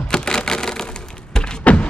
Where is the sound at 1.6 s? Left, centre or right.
Left.